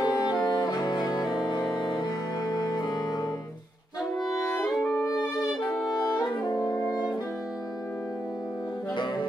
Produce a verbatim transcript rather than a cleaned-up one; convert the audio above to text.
(no speech)